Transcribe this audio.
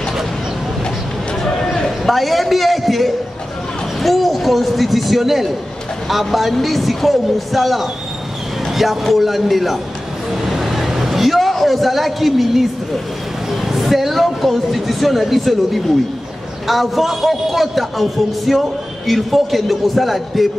Bayebi ete Cour constitutionnelle abandi sikoyo mosala ya kolandela. Yo ozalaki ministre, selon constitution na biso elobi boye: avant okota en fonction, il faut kende kosala.